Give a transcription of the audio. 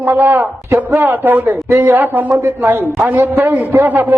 मला शब्द आठवले, ते या संबंधित नाही आणि तो इतिहास आपल्या.